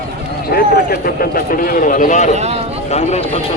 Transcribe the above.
ಕ್ಷೇತ್ರಕ್ಕೆ ಕೊಟ್ಟಂತ ಕೊಡುಗೆಗಳು ಹಲವಾರು. ಕಾಂಗ್ರೆಸ್ ಪಕ್ಷ.